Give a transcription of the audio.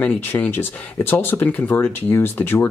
Many changes. It's also been converted to use the George